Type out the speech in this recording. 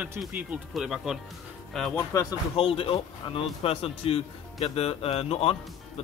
Two people to put it back on. One person to hold it up and another person to get the nut on.